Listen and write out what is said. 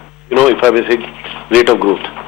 If I may say, rate of growth.